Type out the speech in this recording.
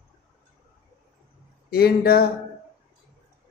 In the